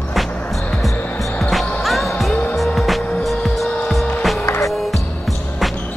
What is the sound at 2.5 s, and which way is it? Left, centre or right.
Music, centre.